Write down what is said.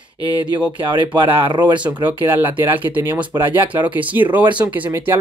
Diogo que abre para Robertson, creo que era el lateral que teníamos por allá, claro que sí, Robertson que se mete al